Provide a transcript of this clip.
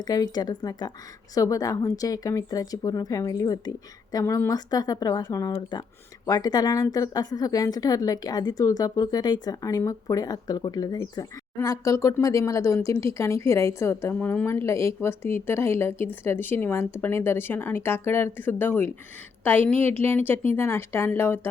काय विचारूच नका. सोबत आहोंच्या एका मित्राची पूर्ण फॅमिली होती, त्यामुळं मस्त असा प्रवास होणार होता. वाटेत आल्यानंतर असं सगळ्यांचं ठरलं की आधी तुळजापूर करायचं आणि मग पुढे अक्कलकोटला जायचं, कारण अक्कलकोटमध्ये मला 2-3 ठिकाणी फिरायचं होतं. म्हणून म्हटलं एक वस्ती तिथं राहिलं की दुसऱ्या दिवशी निवांतपणे दर्शन आणि काकड आरतीसुद्धा होईल. ताईंनी इडली आणि चटणीचा नाश्ता आणला होता.